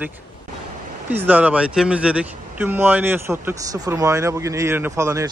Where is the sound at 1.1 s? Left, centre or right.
Centre.